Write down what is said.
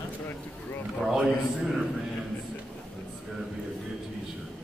And for all you Sooner fans, it's going to be a good t-shirt.